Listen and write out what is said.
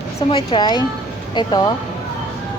Gusto mo i-try? Ito?